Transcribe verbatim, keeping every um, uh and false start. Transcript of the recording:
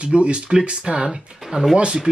To do is click scan, and once you click